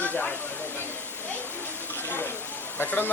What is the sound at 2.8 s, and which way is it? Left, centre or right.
Speech, left.